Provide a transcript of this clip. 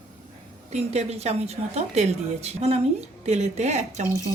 3 table চামচ মতো তেল দিয়েছি। এখন আমি তেলেতে 1 চামচ।